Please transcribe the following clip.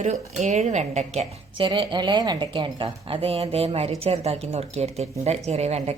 ഒരു 7 വെണ്ടയ്ക്ക, ചെറിയ ഇളയ വെണ്ടയ്ക്ക കേട്ടോ, അത് ഞാൻ ഇതേമാതിരി ചെറുതാക്കി നുറുക്കിയെടുത്തിട്ടുണ്ട്. ചെറിയ വെണ്ടയ്ക്ക.